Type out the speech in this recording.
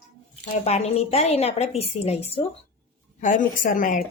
હવે પાણી નિતારીને આપણે પીસી લઈશું. હવે મિક્સરમાં એડ.